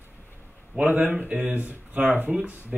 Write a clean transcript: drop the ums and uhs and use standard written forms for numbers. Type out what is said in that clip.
One of them is Clara Foods.